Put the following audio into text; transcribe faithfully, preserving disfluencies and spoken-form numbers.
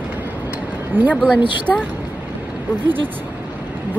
У меня была мечта увидеть.